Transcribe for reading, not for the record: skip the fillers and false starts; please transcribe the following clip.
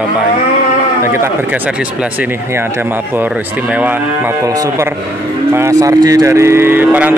Apa ini? Dan kita bergeser di sebelah sini, ini ada Mabor istimewa, Mabor Super, Mas Ardi dari Parang.